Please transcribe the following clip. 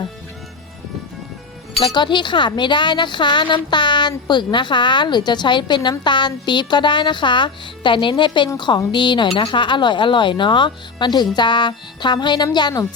แล้วก็ที่ขาดไม่ได้นะคะ น้ำตาลปึกนะคะ หรือจะใช้เป็นน้ำตาลปี๊บก็ได้นะคะ แต่เน้นให้เป็นของดีหน่อยนะคะ อร่อยอร่อยเนาะมันถึงจะทำให้น้ำยาขนม